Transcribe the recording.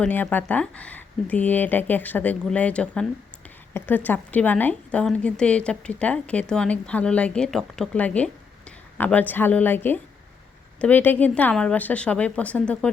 ধনিয়া পাতা দিয়ে এটাকে একসাথে গুলায় যখন একটা চাপটি বানাই, তখন কিন্তু এই চাপটিটা খেতে অনেক ভালো লাগে, টকটক লাগে, আবার ঝালও লাগে। তবে এটা কিন্তু আমার বাসার সবাই পছন্দ করে।